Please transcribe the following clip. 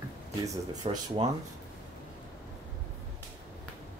This is the first one.